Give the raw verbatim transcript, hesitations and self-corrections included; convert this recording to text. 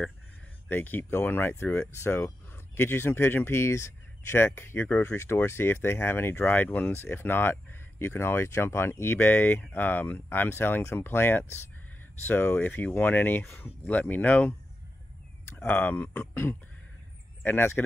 They keep going right through it. So get you some pigeon peas, check your grocery store, see if they have any dried ones. If not, you can always jump on eBay. Um, I'm selling some plants, so if you want any, let me know. Um, and that's gonna